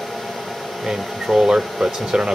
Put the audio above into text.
Main controller, but since I don't have